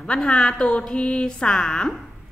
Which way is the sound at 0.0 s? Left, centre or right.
Centre.